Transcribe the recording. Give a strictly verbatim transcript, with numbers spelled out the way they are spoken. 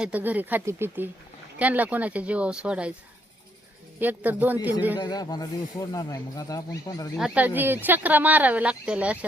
तर घरी खाती पिती, त्यांना कोणाच्या जीवावर सोडायचं? एक तर दोन तीन दिवस. काय दहा पंधरा दिवस सोडणार नाही, मग आता आपण पंधरा दिवस. आता जी चक्रा मारावे लागतील अशा.